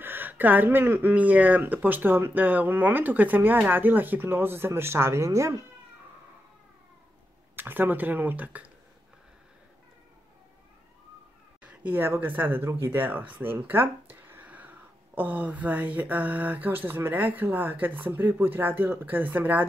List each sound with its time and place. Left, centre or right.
0.0 s speech: right
7.5 s speech: right
11.6 s a sound: centre
12.0 s speech: right